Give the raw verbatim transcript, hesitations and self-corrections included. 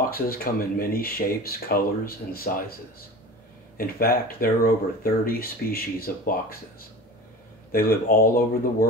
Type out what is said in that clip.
Foxes come in many shapes, colors, and sizes. In fact, there are over thirty species of foxes. They live all over the world.